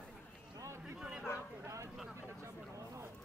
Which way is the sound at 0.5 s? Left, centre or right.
Right.